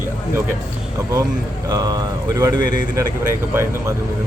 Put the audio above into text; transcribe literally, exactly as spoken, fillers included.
Okay, അപ്പം ആ, ഒരുപാട് പേര് ഇതിന്റെ ഇടയ്ക്ക് ബ്രേക്കപ്പ് ആയെന്നും അതും ഇതും.